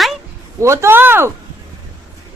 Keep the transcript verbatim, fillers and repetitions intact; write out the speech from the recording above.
ও তো।